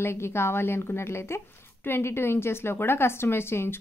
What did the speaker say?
వాళ్ళకి కావాలి అనుకున్నట్లయితే 22 ఇంచెస్లో కూడా కస్టమైజ్ చేయించుకోవచ్చు.